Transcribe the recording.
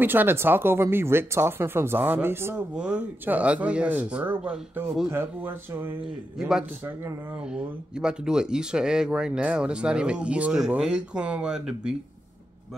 Be trying to talk over me, Richtofen from Zombies? Fuck no, boy. Your ugly ass. Squirrel about to throw a pebble at your head. You about to second now, boy. You about to do an Easter egg right now, and it's not even Easter, boy. Acorn about to beat.